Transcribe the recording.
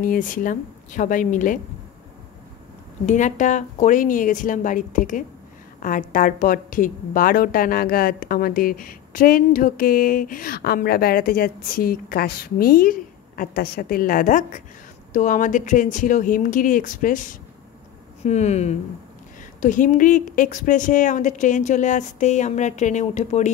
নিয়েছিলাম সবাই মিলে। ডিনারটা করেই নিয়ে গেছিলাম বাড়ির থেকে। আর তারপর ঠিক 12টা নাগাদ আমাদের ট্রেন ঢোকে। আমরা বেড়াতে যাচ্ছি কাশ্মীর আর তার সাথে লাদাখ। তো আমাদের ট্রেন ছিল হিমগিরি এক্সপ্রেস। তো হিমগিরি এক্সপ্রেসে আমাদের ট্রেন চলে আসতেই আমরা ট্রেনে উঠে পড়ি।